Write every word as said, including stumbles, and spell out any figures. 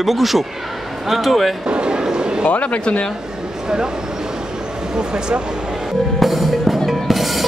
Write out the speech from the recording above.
Beaucoup chaud. Plutôt, ouais. Oh la plaque tonnerre. Alors, on ferait ça.